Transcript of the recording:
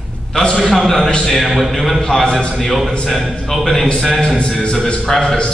Thus we come to understand what Newman posits in the opening sentences of his preface.